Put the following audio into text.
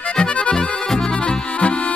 (no speech)